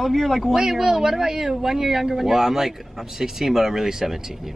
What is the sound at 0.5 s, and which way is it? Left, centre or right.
A woman's voice, right.